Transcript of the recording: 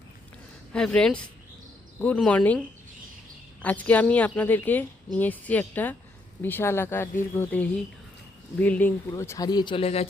Hi friends, good morning. আজকে আমি আপনাদেরকে নিয়ে এসেছি একটা বিশাল আকার দীর্ঘদেহী বিল্ডিং পুরো ছাড়িয়ে চলে গেছে।